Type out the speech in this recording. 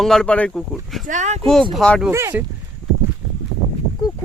গঙ্গার পাড়ের কুকুর খুব ভাট বকছে।